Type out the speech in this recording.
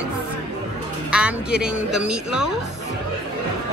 I'm getting the meatloaf.